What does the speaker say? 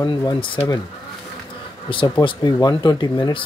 117. It was supposed to be 120 minutes.